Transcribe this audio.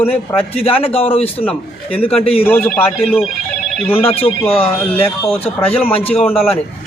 ప్రతిదాన్ని గౌరవిస్తున్నాం. ఎందుకంటే ఈరోజు పార్టీలు ఇవి ఉండొచ్చు, లేకపోవచ్చు, ప్రజలు మంచిగా ఉండాలని.